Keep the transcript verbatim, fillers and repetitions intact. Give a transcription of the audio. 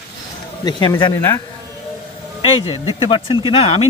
দেখি, আমি জানি না, এই যে দেখতে পাচ্ছেন কি না, আমি।